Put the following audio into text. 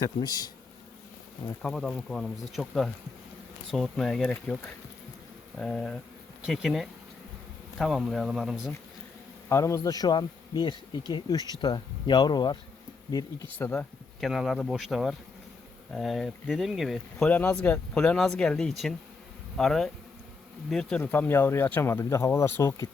Etmiş. Kapatalım kovanımızı. Çok da soğutmaya gerek yok. Kekini tamamlayalım arımızın. Arımızda şu an 1, 2, 3 çıta yavru var. 1, 2 çıta da kenarlarda boşta var. Dediğim gibi polen az geldiği için arı bir türlü tam yavruyu açamadı. Bir de havalar soğuk gitti.